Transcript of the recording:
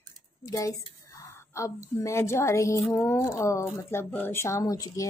Guys अब मैं जा रही हूँ, मतलब शाम हो चुकी है।